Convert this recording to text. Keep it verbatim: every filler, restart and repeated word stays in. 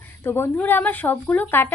তো বন্ধুরা, আমার সবগুলো কাটা।